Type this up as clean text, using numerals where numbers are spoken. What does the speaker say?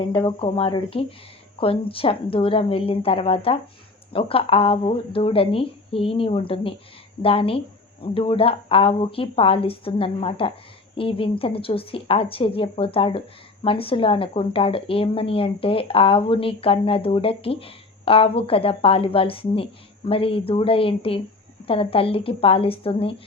రెండవ కుమారుడికి కొంచెం దూరం వెళ్ళిన తర్వాత ఒక ఆవు దూడని ఈని ఉంటుంది. దాని దూడ ఆవుకి పాలిస్తుందన్నమాట. ఈ వింతను చూసి ఆశ్చర్యపోతాడు. మనసులో అనుకుంటాడు, ఏమని అంటే ఆవుని కన్న దూడకి ఆవు కదా పాలివ్వాల్సింది, మరి ఈ దూడ ఏంటి తన తల్లికి పాలిస్తుంది.